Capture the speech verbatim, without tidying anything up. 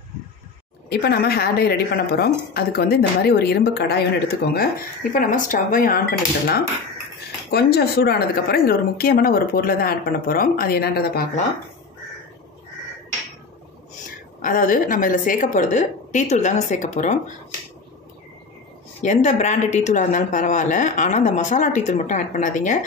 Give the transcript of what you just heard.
இப்போ நம்ம hair dye ready பண்ண போகிறோம். அதுக்கு வந்து இந்த மாதிரி ஒரு இரும்பு கடாய் ஒன்று எடுத்துக்கோங்க. இப்போ நம்ம ஸ்டவ்வையும் ஆன் பண்ணிவிடலாம். கொஞ்சம் சூடானதுக்கப்புறம் இதில் ஒரு முக்கியமான ஒரு பொருளை தான் ஆட் பண்ண போகிறோம். அது என்னன்றதை பார்க்கலாம். அதாவது நம்ம இதில் சேர்க்க போகிறது டீ தூள் தாங்க சேர்க்க போகிறோம். எந்த பிராண்டு டீ தூளாக இருந்தாலும் பரவாயில்ல, ஆனால் அந்த மசாலா டீ தூள் மட்டும் ஆட் பண்ணாதீங்க.